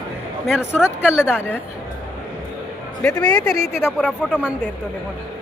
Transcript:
ಮೇರ ಸುರತ್ ಕಲ್ಲದಾರ ಬೇತೆ ಬೇತೆ ರೀತಿದ ಪೂರ ಫೋಟೋ ಮಂದಿರ್ತದೆ.